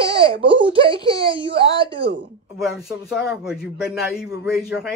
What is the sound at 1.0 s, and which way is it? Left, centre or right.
Baby cry, right.